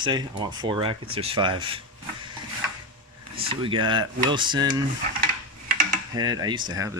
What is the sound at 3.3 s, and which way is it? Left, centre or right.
Speech, centre.